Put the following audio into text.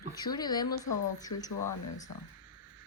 귤이 왜 무서워? 귤 좋아하면서.